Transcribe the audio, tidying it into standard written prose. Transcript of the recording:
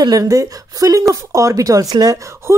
இருந்து filling of ஆர்பிட்டால்ஸ்ல.